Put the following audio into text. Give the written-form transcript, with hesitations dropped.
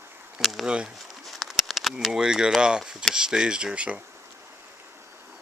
Really, no way to get it off. It just stays there. So.